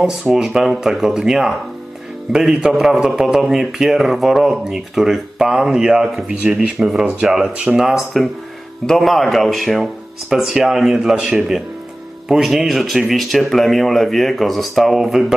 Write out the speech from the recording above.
Służbę tego dnia. Byli to prawdopodobnie pierworodni, których Pan, jak widzieliśmy w rozdziale 13, domagał się specjalnie dla siebie. Później rzeczywiście plemię Lewiego zostało wybrane.